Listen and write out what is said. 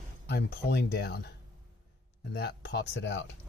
I'm pulling down, and that pops it out.